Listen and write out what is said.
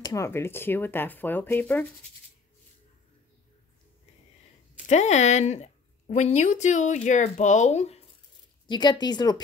Came out really cute with that foil paper. Then when you do your bow, you get these little